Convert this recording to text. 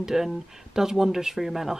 And does wonders for your mental